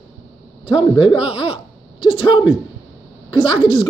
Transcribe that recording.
Tell me, baby. I just tell me. Because I could just